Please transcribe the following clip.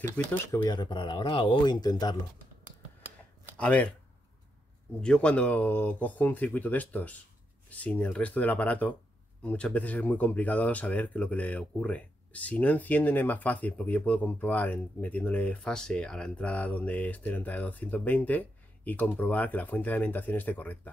Circuitos que voy a reparar ahora o intentarlo. A ver, yo cuando cojo un circuito de estos sin el resto del aparato, muchas veces es muy complicado saber qué es lo que le ocurre. Si no encienden es más fácil, porque yo puedo comprobar metiéndole fase a la entrada donde esté la entrada de 220 y comprobar que la fuente de alimentación esté correcta.